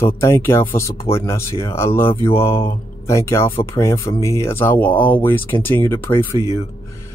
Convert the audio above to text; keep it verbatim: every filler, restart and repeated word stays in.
So thank y'all for supporting us here. I love you all. Thank y'all for praying for me, as I will always continue to pray for you.